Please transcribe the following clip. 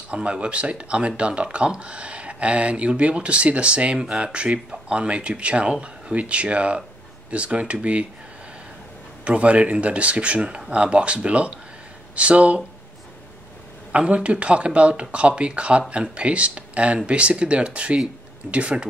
On my website, ahmeddon.com, and you'll be able to see the same trip on my YouTube channel, which is going to be provided in the description box below. So I'm going to talk about copy, cut, and paste, and basically there are three different